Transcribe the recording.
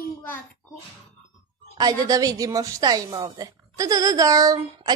Ajde da vidimo šta ima ovde. Da-da-da-dam.